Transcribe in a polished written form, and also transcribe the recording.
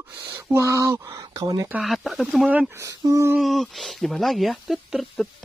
Wow, kawannya katak teman-teman. Gimana lagi ya?